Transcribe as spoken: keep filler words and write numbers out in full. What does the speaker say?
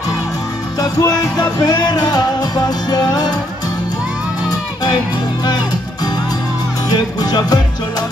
Sacó esa perra a pasear. Ey, ey. Y escucha Fercho la.